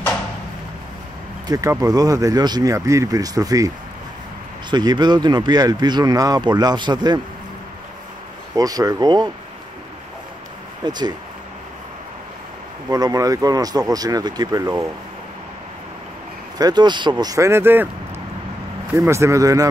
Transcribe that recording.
Και κάπου εδώ θα τελειώσει μια πλήρη περιστροφή στο γήπεδο, την οποία ελπίζω να απολαύσατε όσο εγώ. Έτσι. Λοιπόν, ο μοναδικός μας στόχος είναι το κύπελλο φέτος, όπως φαίνεται. Είμαστε με το